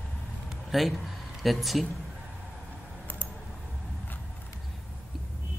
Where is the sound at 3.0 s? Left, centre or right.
Left.